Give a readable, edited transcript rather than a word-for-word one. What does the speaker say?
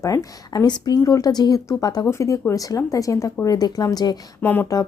পারেন। আমি স্প্রিং রোলটা যেহেতু পাতাকপি দিয়ে করেছিলাম, তাই চিন্তা করে দেখলাম যে মোমোটা